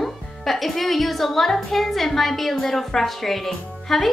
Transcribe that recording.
But if you use a lot of pins, it might be a little frustrating. Having